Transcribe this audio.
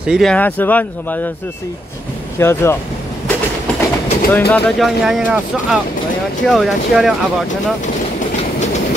11点30分，从把这是车子，所以嘛，在讲一下刷啊，要切两阿宝车呢。